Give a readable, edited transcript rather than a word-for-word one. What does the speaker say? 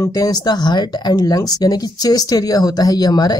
Contains the heart and lungs, यानी कि chest area होता है ये हमारा।